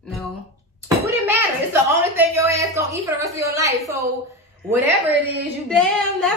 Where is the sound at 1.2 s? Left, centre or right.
Centre.